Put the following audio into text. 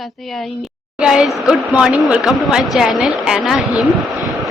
Guys, good morning, welcome to my channel Anna Him.